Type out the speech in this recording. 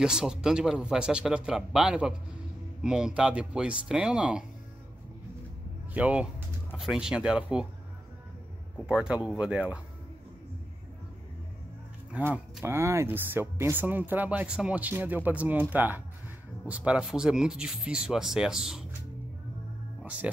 Só o tanto de parafuso. Você acha que vai dar trabalho pra montar depois esse trem ou não? Aqui é a frentinha dela com o porta-luva dela. Rapaz do céu, pensa num trabalho que essa motinha deu pra desmontar. Os parafusos é muito difícil o acesso. O acesso.